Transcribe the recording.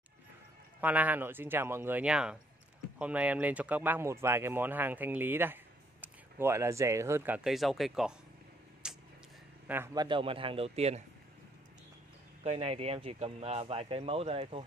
Hoa Lan Hà Nội xin chào mọi người nha. Hôm nay em lên cho các bác một vài cái món hàng thanh lý đây, gọi là rẻ hơn cả cây rau cây cỏ. Nào, bắt đầu mặt hàng đầu tiên này. Cây này thì em chỉ cầm vài cây mẫu ra đây thôi.